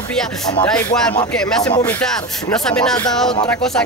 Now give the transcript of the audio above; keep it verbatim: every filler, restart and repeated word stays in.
Da igual porque me hacen vomitar. No sabe nada otra cosa.